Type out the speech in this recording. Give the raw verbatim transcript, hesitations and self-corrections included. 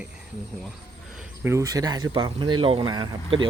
หนึ่งหัว ไม่รู้ใช้ได้หรือเปล่าไม่ได้ลองนานครับ ก็เดี๋ยว